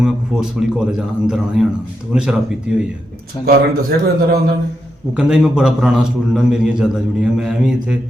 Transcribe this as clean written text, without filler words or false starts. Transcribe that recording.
میں فورس فلی کالج اندر آنا ہی آنا، تے اوہنے شراب پیتی ہوئی ہے۔ کارن دسیا کوئی اندر آؤندا نے؟ اوہ کہندا جی میں بڑا پرانا سٹوڈنٹ ہاں، میریاں یاداں جڑیاں، میں وی ایتھے۔